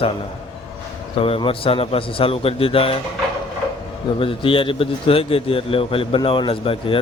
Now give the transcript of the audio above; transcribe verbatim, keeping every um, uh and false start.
મરસાના. તો હવે મરસાના પાસે ચાલુ કરી દીધા. તો બધી તૈયારી બધી થઈ ગઈ હતી, એટલે ખાલી બનાવવાના જ બાકી.